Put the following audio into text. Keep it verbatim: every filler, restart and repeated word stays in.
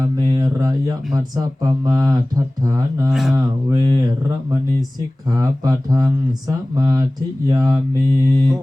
เมรยมัสสปมาทัฏฐานาเวรมณีสิกขาปะทังสมาธิยามิ